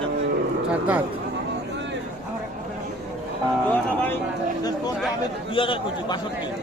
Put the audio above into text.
চার দাঁত। 2000 করছি, 62।